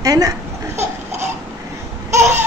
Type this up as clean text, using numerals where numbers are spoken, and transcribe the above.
है ना।